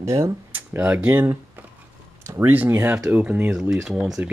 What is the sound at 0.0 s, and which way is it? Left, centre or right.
Speech, right.